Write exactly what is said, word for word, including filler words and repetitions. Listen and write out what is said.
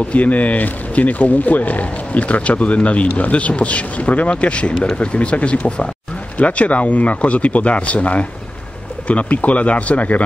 Tiene, tiene comunque il tracciato del Naviglio. Adesso posso, proviamo anche a scendere, perché mi sa che si può fare. Là c'era una cosa tipo darsena, eh. C'è una piccola darsena che era